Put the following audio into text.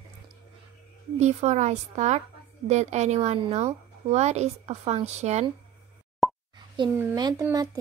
Before I start, did anyone know what is a function? In mathematics,